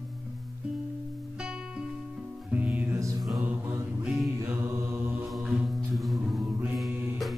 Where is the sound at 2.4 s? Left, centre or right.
Centre.